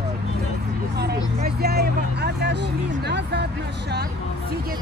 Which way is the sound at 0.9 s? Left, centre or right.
Right.